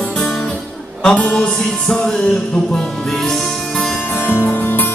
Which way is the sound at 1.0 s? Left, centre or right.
Left.